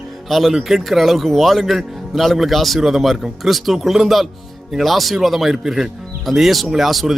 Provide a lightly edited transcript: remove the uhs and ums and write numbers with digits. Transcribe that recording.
ஹல்லேலூயா கேட்கிற அளவுக்கு வாழுங்கள். இதனால் உங்களுக்கு ஆசீர்வாதமாக இருக்கும். கிறிஸ்துவுக்குள் இருந்தால் நீங்கள் ஆசீர்வாதமாக இருப்பீர்கள். அந்த இயேசு உங்களை ஆசீர்வதி.